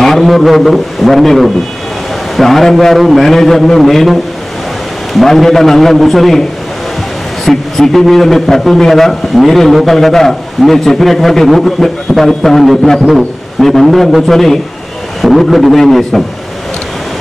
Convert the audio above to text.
Armoor road, Varni road. RM గారు, మేనేజర్లు, నేను, బాజిరెడ్డి అని అందరం కూర్చొని సిటీ మీద మీకు పట్టు ఉంది కదా, మీరే లోకల్ కదా, మీరు చెప్పినటువంటి రూట్లు మేము ప్రతిపాదిస్తామని చెప్పినప్పుడు మేము అందరం కూర్చొని రూట్లు డిజైన్ చేసినాం.